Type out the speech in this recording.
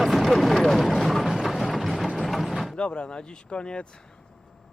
Dobra, na dziś koniec.